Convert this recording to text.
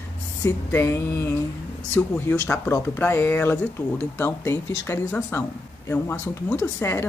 Se o rio está próprio para elas e tudo. Então tem fiscalização. É um assunto muito sério.